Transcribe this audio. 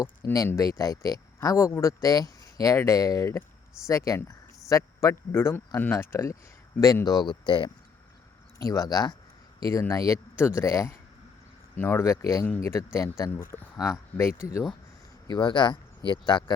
ಇನ್ನೇನು ಬೇಯ್ತೈತೆ, ಆಗೋಗ್ಬಿಡುತ್ತೆ. ಎರಡೆರಡು ಸೆಕೆಂಡ್ ಸಟ್ ಪಟ್ ಡುಡುಮ್ ಅನ್ನೋ ಅಷ್ಟರಲ್ಲಿ ಬೆಂದೋಗುತ್ತೆ. ಇವಾಗ ಇದನ್ನು ಎತ್ತಿದ್ರೆ ನೋಡಬೇಕು ಹೆಂಗಿರುತ್ತೆ ಅಂತಂದ್ಬಿಟ್ಟು. ಹಾಂ, ಬೇಯ್ತಿದು. ಇವಾಗ ಎತ್ತಾಕ.